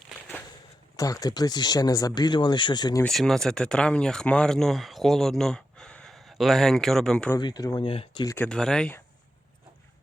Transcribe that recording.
Так, теплиці ще не забілювали, що сьогодні 18 травня, хмарно, холодно. Легеньке робимо провітрювання тільки дверей.